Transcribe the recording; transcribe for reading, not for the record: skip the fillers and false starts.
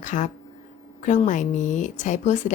ครับ เครื่องหมายนี้ใช้เพื่อแสด